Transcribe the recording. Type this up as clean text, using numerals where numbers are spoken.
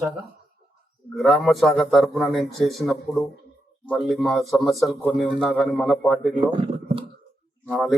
గ్రామ శాఖ తరపున నేను చేసినప్పుడు మళ్ళీ మా సమస్యలు కొన్ని ఉన్నా కానీ మన పార్టీలో మన.